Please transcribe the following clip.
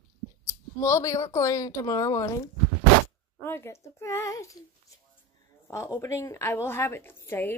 We'll be recording tomorrow morning. I get the presents. While opening, I will have it saved.